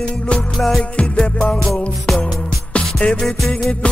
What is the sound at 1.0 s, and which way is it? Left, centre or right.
Music, centre.